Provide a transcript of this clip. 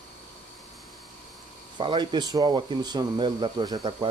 Fala aí pessoal, aqui Luciano Melo da Projeto Aquário.